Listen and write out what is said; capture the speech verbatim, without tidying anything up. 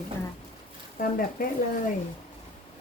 นะคะ ตามแบบเป๊ะเลย